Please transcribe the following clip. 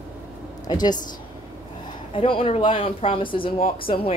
I don't want to rely on promises and walk somewhere.